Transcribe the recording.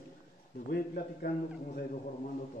Les voy a ir platicando cómo se ha ido formando.